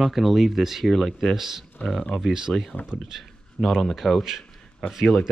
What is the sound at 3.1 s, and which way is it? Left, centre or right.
Speech, centre.